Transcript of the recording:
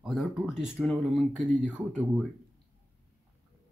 او دا ټول ټیسټونه وله موږ کړي دي. ښه ورته ګورئ.